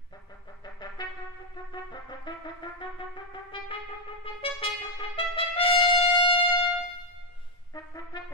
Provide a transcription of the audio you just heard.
(no speech)